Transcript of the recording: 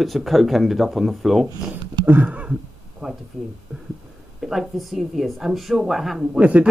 Bits of coke ended up on the floor. Quite a few. Bit like Vesuvius. I'm sure what happened was... Yes, it